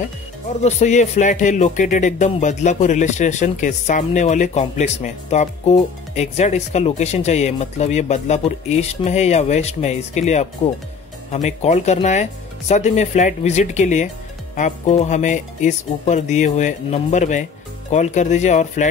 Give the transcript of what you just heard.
और दोस्तों ये फ्लैट है लोकेटेड एकदम बदलापुर रेलवे स्टेशन के सामने वाले कॉम्प्लेक्स में। तो आपको एग्जैक्ट इसका लोकेशन चाहिए, मतलब ये बदलापुर ईस्ट में है या वेस्ट में, इसके लिए आपको हमें कॉल करना है। साथ ही में फ्लैट विजिट के लिए आपको हमें इस ऊपर दिए हुए नंबर में कॉल कर दीजिए और फ्लैट।